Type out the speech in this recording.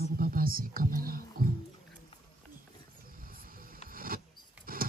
Ukubabaza igama lakho.